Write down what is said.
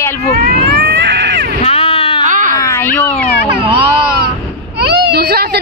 हाँ यो दूसरा से।